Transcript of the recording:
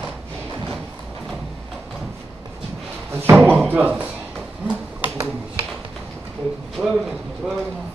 От чего может быть разница? Как вы думаете? Это неправильно, это неправильно.